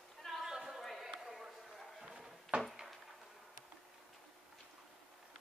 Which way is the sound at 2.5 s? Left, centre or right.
Right.